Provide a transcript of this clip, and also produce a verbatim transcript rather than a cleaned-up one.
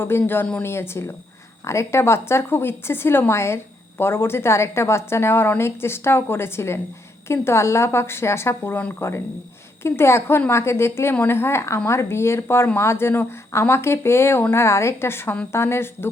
রবিন জন্ম নিয়েছিল। আরেকটা বাচ্চার খুব ইচ্ছে ছিল মায়ের, পরবর্তীতে আরেকটা বাচ্চা নেওয়ার অনেক চেষ্টাও করেছিলেন, কিন্তু আল্লাহ পাক সে আশা পূরণ করেননি। কিন্তু এখন মাকে দেখলে মনে হয় আমার বিয়ের পর মা যেন আমাকে পেয়ে ওনার আরেকটা সন্তানের দুঃখ।